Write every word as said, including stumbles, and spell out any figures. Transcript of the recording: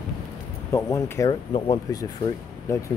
Not one carrot, not one piece of fruit, no tin.